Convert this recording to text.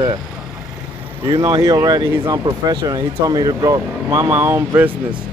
You know he's unprofessional. He told me to go mind my own business.